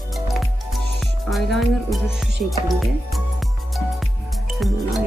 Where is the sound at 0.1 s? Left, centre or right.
Centre.